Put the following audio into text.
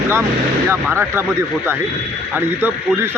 काम या महाराष्ट्रामध्ये होत आहे आणि इथं पोलीस.